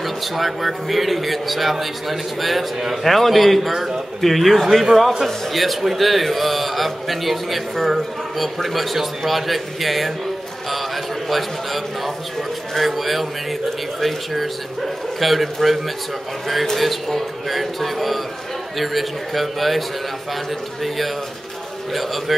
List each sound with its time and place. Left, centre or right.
0.0 s speech: centre
3.7 s speech: centre
4.2 s speech: centre
11.2 s speech: centre